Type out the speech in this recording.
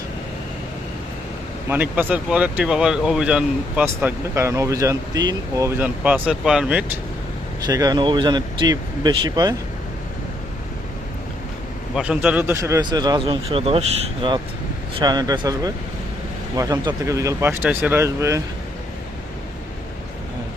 মানিক পাসের পরের ট্রিপ আবার অভিযান পাস থাকবে, কারণ অভিযান 3 ও অভিযান 5-এর পারমিট, সেই কারণে অভিযানের ট্রিপ বেশি পায়। ভাসানচরের উদ্দেশ্যে রয়েছে রাজহংস 10, রাত 9:30টায় ছাড়বে। ভাসানচর থেকে বিকাল 5টায় ছেড়ে আসবে।